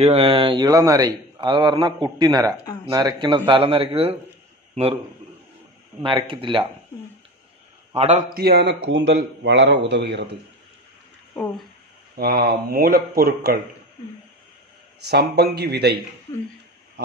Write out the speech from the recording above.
ഇളനരൈ അത് പറഞ്ഞാൽ കുട്ടി നര, നരയ്ക്കണ തല നരയ്ക്ക് നരയ്ക്കത്തില്ല. അടർത്തിயான கூந்தல் வளர உதவுகிறது. மூலப்பொருட்கள்: சம்பங்கி விதை.